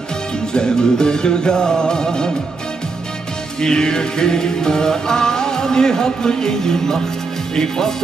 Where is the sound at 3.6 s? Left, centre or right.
Centre.